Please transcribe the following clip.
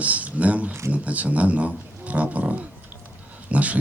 З Днем національного прапора нашої.